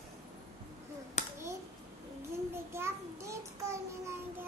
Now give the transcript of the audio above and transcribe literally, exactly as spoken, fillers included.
एक दिन देखिए आप डेट कल मिलाएंगे।